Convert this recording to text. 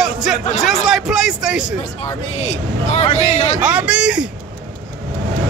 Just like PlayStation. Press RB. RB. RB.